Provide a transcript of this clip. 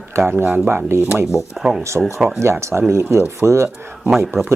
การงานบ้านดีไม่บกพร่องสงเคราะห์ญาติสามีเอื้อเฟื้อไม่ประพฤติ